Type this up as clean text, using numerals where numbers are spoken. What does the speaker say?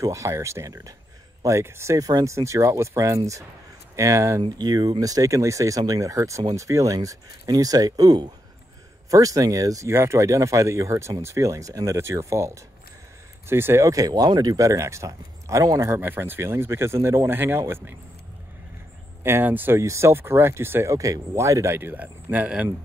To a higher standard. Like, say for instance, you're out with friends and you mistakenly say something that hurts someone's feelings, and you say, ooh. First thing is you have to identify that you hurt someone's feelings and that it's your fault. So you say, okay, well, I want to do better next time. I don't want to hurt my friend's feelings because then they don't want to hang out with me. And so you self-correct, you say, okay, why did I do that? And